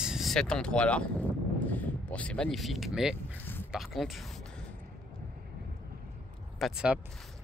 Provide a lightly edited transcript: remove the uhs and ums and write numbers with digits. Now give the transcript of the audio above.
Cet endroit-là, bon, c'est magnifique, mais par contre, pas de sable.